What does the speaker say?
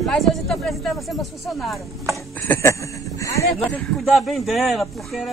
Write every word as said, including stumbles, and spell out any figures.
Mas hoje eu estou apresentando você meus funcionários. Nós temos que cuidar bem dela, porque ela